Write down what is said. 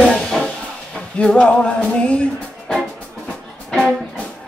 You're all I need.